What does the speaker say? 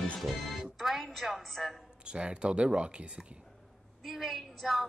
Dwayne Johnson. Certo, é o The Rock esse aqui. Dwayne Johnson.